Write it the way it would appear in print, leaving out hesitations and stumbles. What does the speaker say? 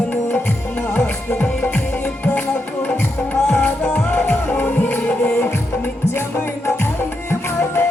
నా స్తుతి కీర్తనకు ఆధారము నీవే, నిత్యమైన మహిమలో.